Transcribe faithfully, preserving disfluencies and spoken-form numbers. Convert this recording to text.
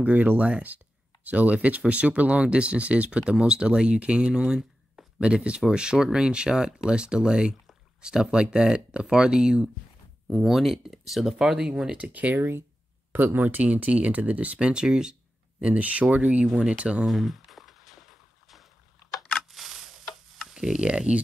It'll last. So if it's for super long distances, put the most delay you can on. But if it's for a short range shot, less delay, stuff like that. The farther you want it, so the farther you want it to carry, put more T N T into the dispensers. Then the shorter you want it to, um, okay, yeah, he's